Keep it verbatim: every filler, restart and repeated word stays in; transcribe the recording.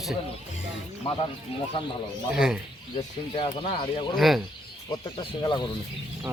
মাথার মোশান ভালো, মাথার হ্যাঁ। যে শিংটা আছে না, আড়িয়া গরু, হ্যাঁ। প্রত্যেকটা সিঙ্গালা গরু নিছে।